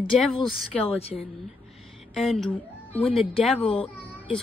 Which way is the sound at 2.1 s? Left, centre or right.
Centre.